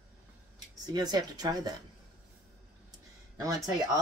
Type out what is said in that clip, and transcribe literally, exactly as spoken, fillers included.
So you guys have to try that. I want to tell you all.